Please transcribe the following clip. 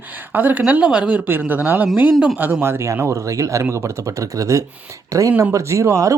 அதற்கு நல்ல வரவேற்பு இருந்ததுனால மீண்டும் அது மாதிரியான ஒரு ரயில் அறிமுகப்படுத்தப்பட்டிருக்கிறது. Train number 0.